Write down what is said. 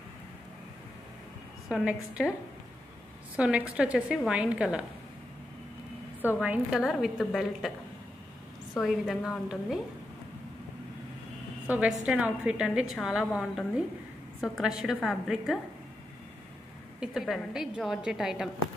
So next వచ్చేసి wine colour. So wine colour with belt. So ఈ విధంగా ఉంటుంది. So western outfit అండి, చాలా బాగుంటుంది. So crushed fabric with belt అండి, జార్జెట్ ఐటమ్.